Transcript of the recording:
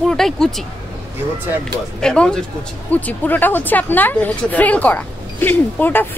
পুরোটাই কুচি এবং কুচি, পুরোটা হচ্ছে আপনার ফ্রিল করা, পুরোটা।